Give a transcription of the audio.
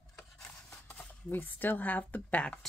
We still have the back.